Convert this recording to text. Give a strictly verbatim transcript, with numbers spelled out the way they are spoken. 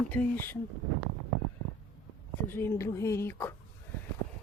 Intuition. Це вже їм другий рік.